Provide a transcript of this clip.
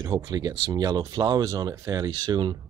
Should hopefully get some yellow flowers on it fairly soon.